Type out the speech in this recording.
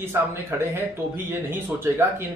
सामने खड़े हैं तो भी ये नहीं सोचेगा कि इन